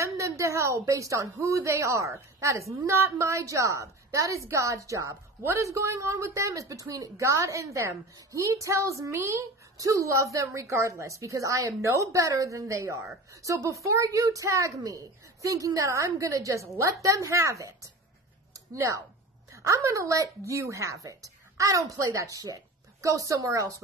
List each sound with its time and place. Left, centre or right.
0.0 s speech: right
18.5 s a sound: right
19.5 s speech: right